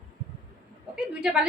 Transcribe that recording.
ওকে, দুইটা বালিশ।